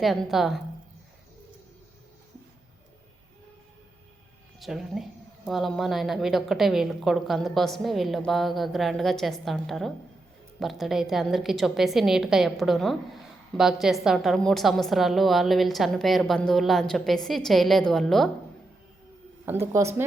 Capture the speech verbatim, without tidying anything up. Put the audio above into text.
అంతా చూడండి, వాళ్ళమ్మ నాయన వీడొక్కటే వీళ్ళు కొడుకు, అందుకోసమే వీళ్ళు బాగా గ్రాండ్గా చేస్తూ ఉంటారు. బర్త్డే అయితే అందరికీ చెప్పేసి నీట్గా ఎప్పుడూను బాగా చేస్తూ ఉంటారు. మూడు సంవత్సరాలు వాళ్ళు వీళ్ళు చనిపోయారు బంధువులు అని చెప్పేసి చేయలేదు వాళ్ళు, అందుకోసమే.